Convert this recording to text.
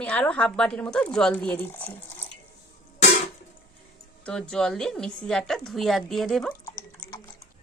আমি আরও হাফ বাটির মতো জল দিয়ে দিচ্ছি। তো জল দিয়ে মিক্সি জারটা ধুয়ে আর দিয়ে দেবো।